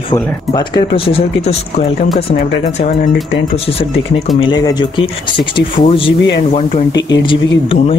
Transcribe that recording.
है। बात करें प्रोसेसर की तो क्वालकॉम का स्नैपड्रैगन 710 प्रोसेसर देखने को मिलेगा, जो कि 64 GB and 128 GB की दोनों।